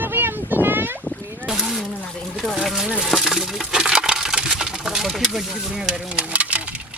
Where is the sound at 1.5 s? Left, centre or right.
Centre.